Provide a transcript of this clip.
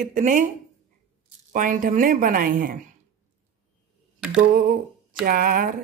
कितने पॉइंट हमने बनाए हैं, 2, 4,